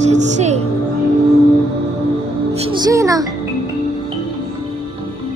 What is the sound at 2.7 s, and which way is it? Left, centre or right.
Music, centre.